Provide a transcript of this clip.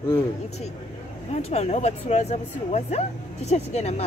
nti abantu bano nabo batusulwaza busiruwaza, kiki ekigenda?